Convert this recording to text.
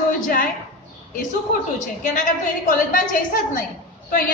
જાય એ શું ખોટું છે? કે એના કરતા એની કોલેજમાં જઈશ જ નહીં. તો અહીંયા.